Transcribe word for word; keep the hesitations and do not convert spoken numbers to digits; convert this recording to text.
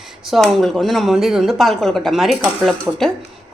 So அவங்களுக்கு வந்து நம்ம வந்து இது வந்து பால் கொழுக்கட்டை மாதிரி கப்பில் போட்டு.